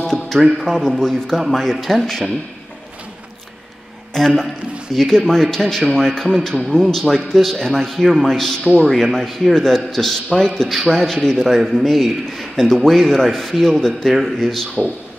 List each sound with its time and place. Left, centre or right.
0.0 s music: centre
0.4 s a man's voice: centre
4.1 s a man's voice: centre